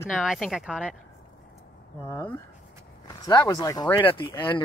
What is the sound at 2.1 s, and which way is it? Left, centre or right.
Speech, centre.